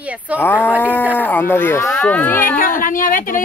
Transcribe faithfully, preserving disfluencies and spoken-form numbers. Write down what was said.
Ah, anda diezón. Sí, es que la niña Betty le